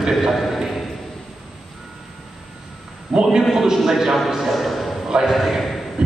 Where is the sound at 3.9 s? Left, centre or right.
Centre.